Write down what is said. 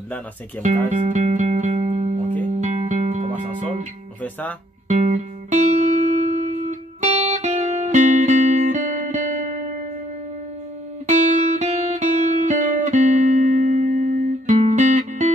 La nan senkyèm kaz. Ok. Kòmanse an sòl. Nou fè sa.